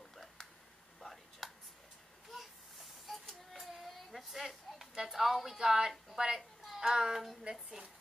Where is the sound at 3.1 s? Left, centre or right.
Centre.